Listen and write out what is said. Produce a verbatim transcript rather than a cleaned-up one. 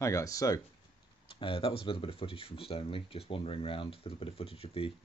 Hi guys, so uh, that was a little bit of footage from Stoneleigh, just wandering around, a little bit of footage of the